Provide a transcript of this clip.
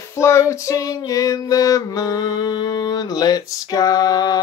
Floating in the moonlit sky.